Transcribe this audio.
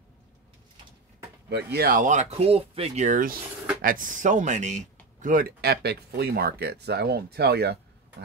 But yeah, a lot of cool figures at so many good epic flea markets. I won't tell you.